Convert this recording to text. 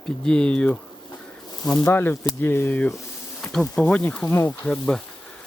Під дією вандалів, під дією погодних умов, якби.